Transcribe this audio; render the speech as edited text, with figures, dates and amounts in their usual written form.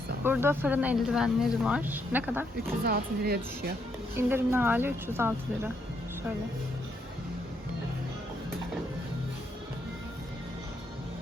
Burada fırın eldivenleri var. Ne kadar? 306 liraya düşüyor. İndirimli hali 306 lira. Şöyle.